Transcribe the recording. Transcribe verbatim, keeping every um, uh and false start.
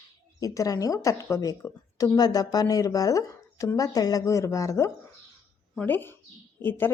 ಈ ಥರ ನೀವು ತಟ್ಕೋಬೇಕು. ತುಂಬ ದಪ್ಪನೂ ಇರಬಾರ್ದು, ತುಂಬ ತೆಳ್ಳಗೂ ಇರಬಾರ್ದು. ನೋಡಿ, ಈ ಥರ.